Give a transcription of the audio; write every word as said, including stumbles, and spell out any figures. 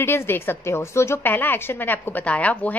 Ingredients देख सकते हो। सो, जो पहला एक्शन मैंने आपको बताया वो है।